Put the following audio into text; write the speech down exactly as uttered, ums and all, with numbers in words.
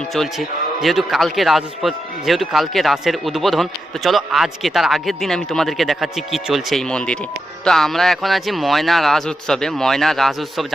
চলছে। যেহেতু কালকে রাস উৎসব, যেহেতু কালকে রাসের উদ্বোধন, তো চলো আজকে তার আগের দিন আমি তোমাদেরকে দেখাচ্ছি কি চলছে এই মন্দিরে। তো আমরা এখন আছি ময়না রাস উৎসবে। ময়না রাস উৎসব।